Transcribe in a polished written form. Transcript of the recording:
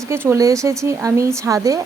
আজকে চলে এসেছি আমি ছাদে।